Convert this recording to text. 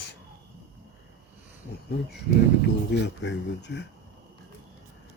Bakın şuraya bir dolgu yapayım önce.